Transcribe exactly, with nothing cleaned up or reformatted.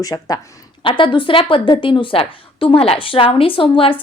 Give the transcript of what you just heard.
शकता. आता दुसऱ्या पद्धतीनुसार तुम्हाला श्रावणी सोमवार.